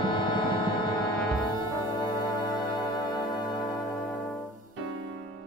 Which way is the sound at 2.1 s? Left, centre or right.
Centre.